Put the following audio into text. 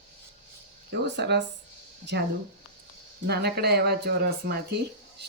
કેવું સરસ જાદુ, નાનકડા એવા ચોરસમાંથી.